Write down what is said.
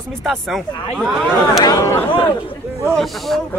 Estação.